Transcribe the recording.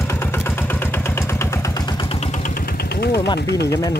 โอ้ย มันปีนี้จะแม่น